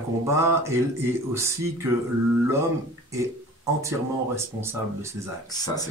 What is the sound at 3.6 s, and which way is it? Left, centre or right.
Speech, centre.